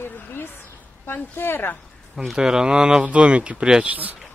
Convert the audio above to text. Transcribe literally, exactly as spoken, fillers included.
Ирбис, пантера. Пантера, она, она в домике прячется.